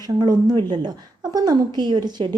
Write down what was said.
ദോഷങ്ങളൊന്നുമില്ലല്ലോ. അപ്പം നമുക്ക് ഈ ഒരു ചെടി